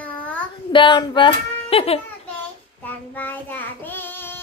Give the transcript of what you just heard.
Down by Down by the bay.